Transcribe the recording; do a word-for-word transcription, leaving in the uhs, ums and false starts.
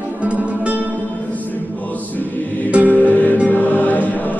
Es imposible.